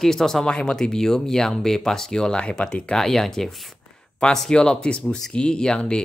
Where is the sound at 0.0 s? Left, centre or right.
Centre.